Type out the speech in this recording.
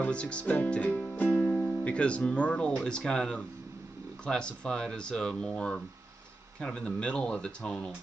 Was expecting, because Myrtle is kind of classified as a more kind of in the middle of the tonal.